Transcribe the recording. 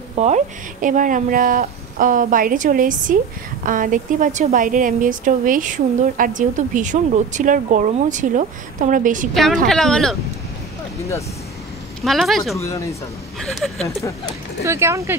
পর এবার আমরা বাইরে চলে এসেছি। দেখতেই পাচ্ছ বাইরের অ্যাম্বিয়েন্সটাও বেশ সুন্দর, আর যেহেতু ভীষণ রোদ ছিল আর গরমও ছিল, তো আমরা বেশি কেমন খেলা বলো? ভালো খাইছো? তুই কেমন?